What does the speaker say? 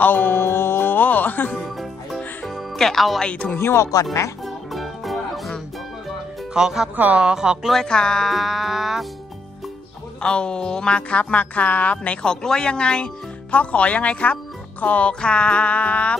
โอ้ แกะเอาไอ้ถุงหิ้วออกก่อนไหม ขอครับขอกล้วยครับ เอามาครับมาครับไหนขอกล้วยยังไงพ่อขอยังไงครับขอครับ